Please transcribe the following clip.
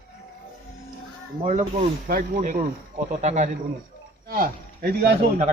মোবাইলটা করুন, flight mode করুন। কত টাকা আছে? হ্যাঁ, এদিকে আসুন।